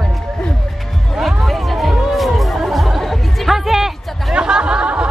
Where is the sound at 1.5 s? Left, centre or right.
Centre.